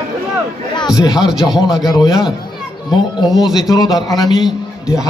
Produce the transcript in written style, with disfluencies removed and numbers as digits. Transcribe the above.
Зи ҳар ҷаҳон агар ояд, мо овози туро дар анами деҳа.